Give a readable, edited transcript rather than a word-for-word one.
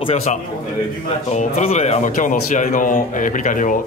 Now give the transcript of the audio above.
お疲れ様でした。それぞれ今日の試合の振り返りを。